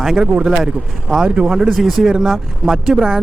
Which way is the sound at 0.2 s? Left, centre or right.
Right.